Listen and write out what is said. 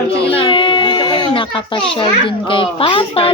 Here, nakapasyal din kay Papa.